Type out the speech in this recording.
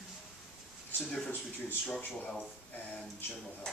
What's the difference between structural health and general health?